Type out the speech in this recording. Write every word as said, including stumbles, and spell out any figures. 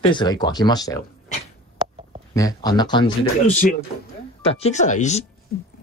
ペースがいっこ空きましたよ。ね、あんな感じで。よし。だから、キクさんがいじ